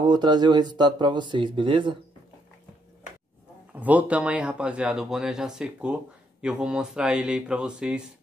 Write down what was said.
Vou trazer o resultado pra vocês, beleza? Voltamos aí, rapaziada. O boné já secou e eu vou mostrar ele aí pra vocês.